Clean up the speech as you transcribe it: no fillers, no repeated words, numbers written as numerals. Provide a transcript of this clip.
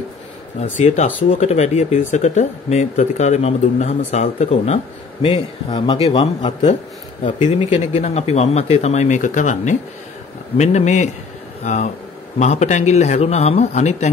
80%කට වැඩිය පිරිසකට මේ ප්‍රතිකාරය මම දුන්නාම සාර්ථක වුණා. මේ මගේ වම් අත, පිරිමි කෙනෙක්ගේ නම් අපි වම් අතේ තමයි මේක කරන්නේ. මෙන්න මේ මහපට ඇඟිල්ල හැරුණාම අනිත්.